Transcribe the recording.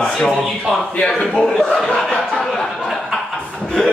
Seems that you can't. Yeah, the ball is.